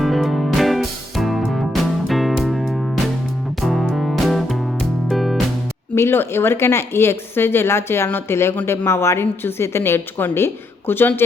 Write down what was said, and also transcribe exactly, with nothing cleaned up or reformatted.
మీలో ఎవరికైనా ఈ ఎక్సర్సైజ్ ఎలా చేయాలనో తెలియకుంటే మా వాడిని చూసి అయితే నేర్చుకోండి. కూర్చొని.